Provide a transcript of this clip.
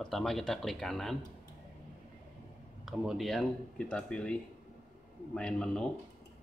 Pertama kita klik kanan, kemudian kita pilih main menu.